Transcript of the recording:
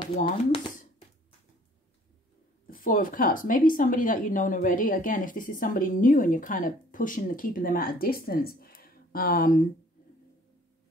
Wands. The Four of Cups. Maybe somebody that you've known already. Again, if this is somebody new and you're kind of pushing, keeping them at a distance.